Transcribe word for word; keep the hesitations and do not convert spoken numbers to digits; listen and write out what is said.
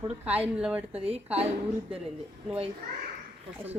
ఇప్పుడు కాయ నిలబడుతుంది, కాయ ఊరుద్ది అనేది. నువ్వు.